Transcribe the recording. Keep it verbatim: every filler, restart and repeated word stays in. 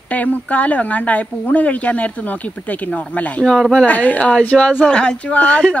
എട്ടേ മുക്കാലോ എങ്ങാണ്ടായപ്പോ ഊണ് കഴിക്കാൻ നേരത്ത് നോക്കിയപ്പോഴത്തേക്ക് നോർമലായി. നോർമലായി, ആശ്വാസം. ആശ്വാസം.